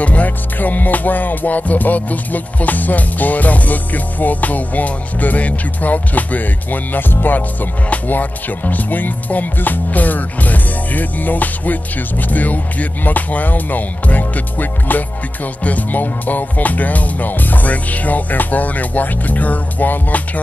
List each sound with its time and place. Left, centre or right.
0.0 s music: left